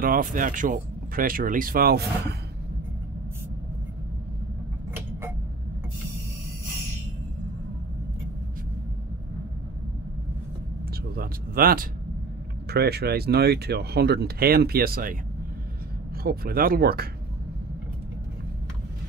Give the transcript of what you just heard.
Off the actual pressure release valve. So that's that. Pressurized now to 110 psi. Hopefully that'll work.